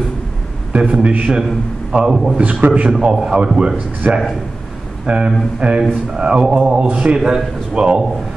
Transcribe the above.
definition or description of how it works exactly. And I'll share that as well.